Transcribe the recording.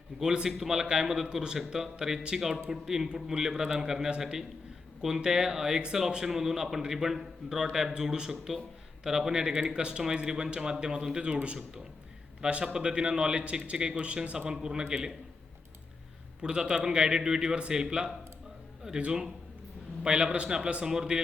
गोल sick तुम्हाला काय मदत करू शकतं? तर ऐच्छिक आउटपुट इनपुट मूल्य प्रदान करण्यासाठी. कोणत्या एक्सेल ऑप्शनमधून आपण ribbon draw tab जोडू शकतो? तर आपण या ठिकाणी कस्टमाइज रिबनच्या माध्यमातून ते जोडू शकतो. तर अशा पद्धतीनं नॉलेज चेकचे काही क्वेश्चन्स आपण पूर्ण केले. पुढे जातो आपण guided do it your सेल्फला. Resume. पहिला प्रश्न आपल्या समोर दिलेला.